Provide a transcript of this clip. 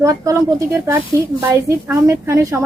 দোয়াত কলম প্রতীকের প্রার্থী বাইজিদ আহমেদ খানের।